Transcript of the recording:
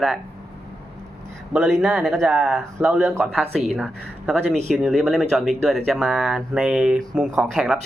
ได้ บาเลริน่าเนี่ยก็จะเล่าเรื่องก่อนภาค 4 นะ แล้วก็จะมีคีอานู รีฟมาเล่นเป็นจอห์นวิกด้วย แต่จะมาในมุมของแขกรับ